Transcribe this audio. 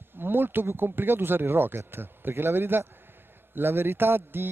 Molto più complicato usare il Rocket, perché la verità di